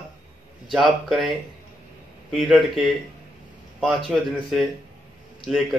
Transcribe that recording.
जाप करें पीरियड के 5वें दिन से लेकर।